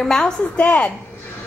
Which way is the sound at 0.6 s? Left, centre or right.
Left.